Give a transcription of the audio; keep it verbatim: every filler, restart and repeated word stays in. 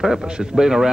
Purpose. It's been around.